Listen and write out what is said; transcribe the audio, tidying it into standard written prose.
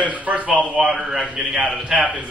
First of all, the water I'm getting out of the tap is